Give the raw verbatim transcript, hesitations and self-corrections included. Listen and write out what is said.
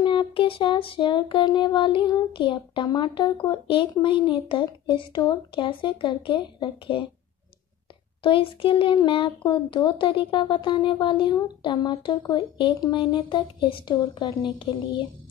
मैं आपके साथ शेयर करने वाली हूँ कि आप टमाटर को एक महीने तक स्टोर कैसे करके रखें। तो इसके लिए मैं आपको दो तरीका बताने वाली हूँ टमाटर को एक महीने तक स्टोर करने के लिए।